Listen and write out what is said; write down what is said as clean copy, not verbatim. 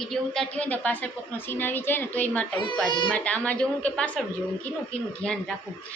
Video ઉતારતી હોય ને તો પાછળ કોકનો સીન આવી જાય ને તોય મારે ઉપાધિ. મારે આમાં જોવું કે પાછળ જોવું, કીનું કીનું ધ્યાન રાખવું.